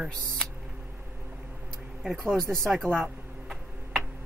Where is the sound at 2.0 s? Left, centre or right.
Centre.